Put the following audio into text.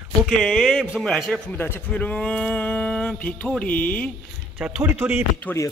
오케이, 무선물 RCF입니다. 제품 이름은 빅토리. 자, 토리토리 빅토리에요.